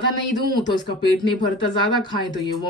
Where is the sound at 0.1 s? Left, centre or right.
Centre.